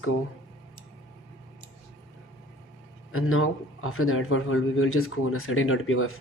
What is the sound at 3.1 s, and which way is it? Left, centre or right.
Speech, left.